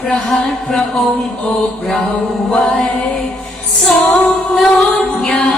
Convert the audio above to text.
พระหัตถ์พระองค์โอบเราไว้ ทรงงดงา